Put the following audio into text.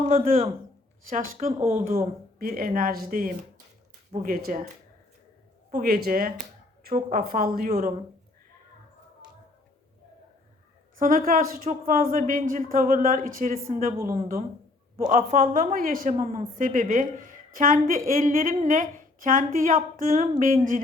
Afalladığım, şaşkın olduğum bir enerjideyim bu gece. Bu gece çok afallıyorum. Sana karşı çok fazla bencil tavırlar içerisinde bulundum. Bu afallama yaşamamın sebebi kendi ellerimle kendi yaptığım bencil.